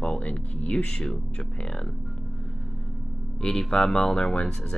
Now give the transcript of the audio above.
In Kyushu, Japan. 85 mile an hour winds is